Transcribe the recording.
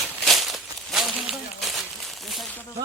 দাও, ওখানে দাও। এই সাইডটাতে।